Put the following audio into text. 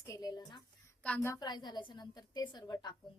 केलेलं ना, कांदा फ्राय झाल्याच्या नंतर ते सर्व टाकून.